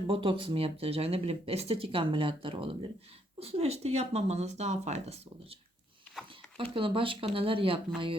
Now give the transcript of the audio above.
Botoks mu yaptıracak, ne bileyim estetik ameliyatları olabilir. Bu süreçte yapmamanız daha faydası olacak. Bakalım başka neler yapmayı.